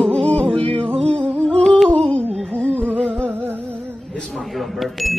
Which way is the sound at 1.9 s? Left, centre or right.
Left.